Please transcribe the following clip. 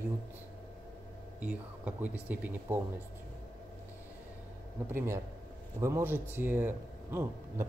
Их в какой-то степени полностью. Например, вы можете, ну,